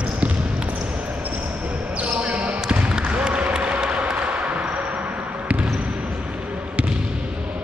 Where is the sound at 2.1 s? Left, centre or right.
Right.